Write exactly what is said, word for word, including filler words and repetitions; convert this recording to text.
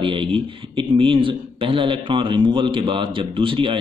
आएगी। It means पहला electron removal के बाद जब दूसरी।